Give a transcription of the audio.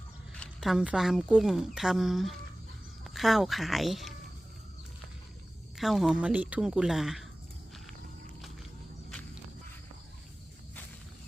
ทำฟาร์มกุ้งทำ ข้าวขาย ข้าวหอมมะลิทุ่งกุลา